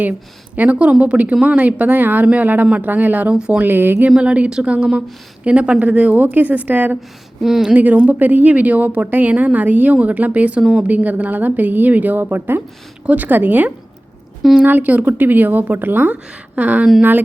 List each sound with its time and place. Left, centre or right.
0.0 s a woman's voice: right
3.3 s speech: centre
3.6 s speech: right
4.2 s a woman's voice: right
7.4 s speech: centre
7.8 s a woman's voice: right
12.2 s speech: right
13.1 s a woman's voice: right